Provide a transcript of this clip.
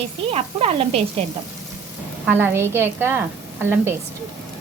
వేసి అప్పుడు అల్లం పేస్ట్ వేద్దాం. అలా వేగాక అల్లం పేస్ట్.